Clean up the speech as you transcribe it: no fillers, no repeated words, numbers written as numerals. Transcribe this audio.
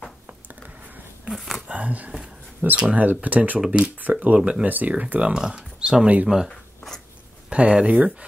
This one has a potential to be a little bit messier because I'm going to use my pad here.